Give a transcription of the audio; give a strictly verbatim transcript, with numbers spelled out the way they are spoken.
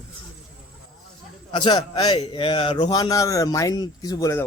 আচ্ছা, এই আহ, Rohan are mine কিছু বলে দাও।